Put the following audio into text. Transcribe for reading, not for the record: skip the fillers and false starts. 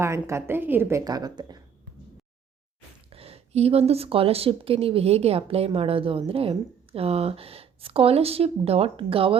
Bank ಖಾತೆ ಇರಬೇಕಾಗತ್ತೆ. ಈ ಒಂದು ಸ್ಕಾಲರ್ಶಿಪ್ಗೆ ನೀವು ಹೇಗೆ ಅಪ್ಲೈ ಮಾಡೋದು ಅಂದರೆ, scholarship.gov.